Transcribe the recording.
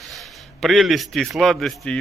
Прелестей, сладостей.